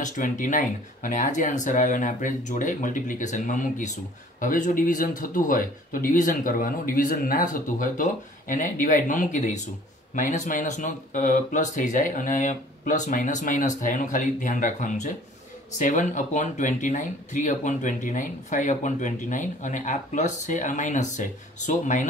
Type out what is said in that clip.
29. અને આ જે આન્સર આવ્યો એને આપણે જોડે મલ્ટિપ્લિકેશનમાં મૂકીશું. હવે જો ડિવિઝન થતું હોય તો ડિવિઝન કરવાનું, ડિવિઝન ના થતું હોય તો એને ડિવાઈડમાં મૂકી દઈશું. માઇનસ માઇનસનો પ્લસ થઈ જાય અને plus minus minus થાય, એનું ખાલી ધ્યાન રાખવાનું છે. 7 upon 29, 3 upon 29, 5 upon 29 અને આ પ્લસ છે, આ માઇનસ છે, સો માઇનસ.